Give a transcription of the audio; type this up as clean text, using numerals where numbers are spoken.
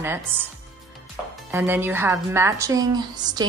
And then you have matching stainless.